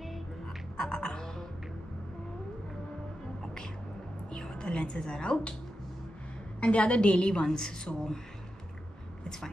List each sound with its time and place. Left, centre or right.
0.7 s music: left
4.3 s a woman's voice: left
6.6 s a woman's voice: left; by 8.2 s centre